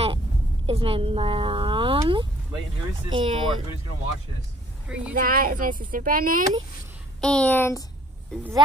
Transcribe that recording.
Is my mom. Leighton, who is this for? Who's gonna watch this? That is my sister Brennan, and that.